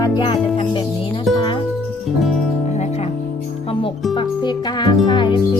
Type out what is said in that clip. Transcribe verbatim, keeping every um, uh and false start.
บ้านย่าจะทำแบบนี้นะคะ นะคะ ห่อหมกปักเพกาค่ะ FC.